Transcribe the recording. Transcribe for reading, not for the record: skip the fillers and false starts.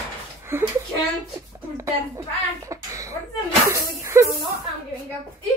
I can't put that back. What's the matter with you? No, I'm giving up.